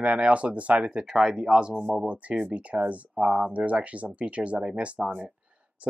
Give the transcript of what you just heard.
And then I also decided to try the Osmo Mobile 2 because there's actually some features that I missed on it. So